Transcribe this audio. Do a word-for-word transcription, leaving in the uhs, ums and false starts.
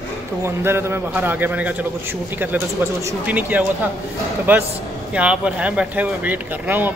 तो वो अंदर है, तो मैं बाहर आ गया। मैंने कहा चलो कुछ शूट ही कर लेता, सुबह से कुछ शूट ही नहीं किया हुआ था। तो बस यहाँ पर हैं बैठे हुए, वेट कर रहा हूँ।